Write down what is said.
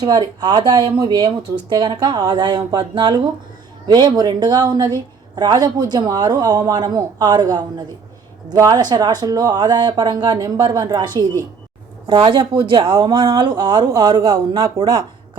వారి ఆదాయము వ్యయము చూస్తే గనక ఆదాయం 14, వ్యయము 2గా ఉన్నది. రాజపూజ్యము 6, అవమానము 6గా ఉన్నది. ద్వాదశ రాశుల్లో ఆదాయపరంగా నెంబర్ 1 రాశి ఇది. రాజపూజ్య అవమానాలు 6 6గా ఉన్నా కూడా.